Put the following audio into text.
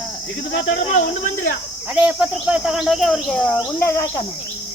ಜಿಗಿದು ಮಾತಾಡ್ರಮ್ಮ, ಉಂಡು ಬಂದ್ರಿ. ಅದೇ 70 ರೂಪಾಯಿ ತಗೊಂಡೋಗಿ ಅವ್ರಿಗೆ ಉಂಡೆಗೆ ಹಾಕಣ.